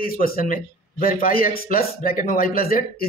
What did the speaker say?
इस क्वेश्चन में verify x plus bracket में y plus z।